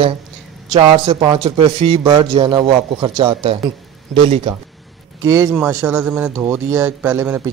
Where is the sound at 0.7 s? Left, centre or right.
Centre.